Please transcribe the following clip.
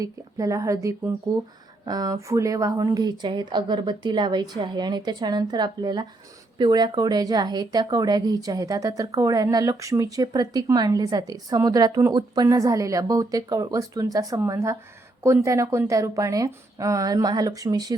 आपल्याला हळदी कुंकू, फुले वाहून घ्यायची आहेत, अगरबत्ती लावायची आहे आणि त्याच्यानंतर आपल्याला पिवळ्या कवड्या ज्या आहेत त्या कवड्या घ्यायच्या आहेत. आता तर कवड्यांना लक्ष्मीचे प्रतीक मानले जाते. समुद्रातून उत्पन्न झालेल्या बहुतेक वस्तूंचा संबंध हा कोणत्या ना कोणत्या रूपाने महालक्ष्मीशी.